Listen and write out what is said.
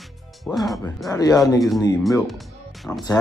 What happened? A lot of y'all niggas need milk. I'm tired.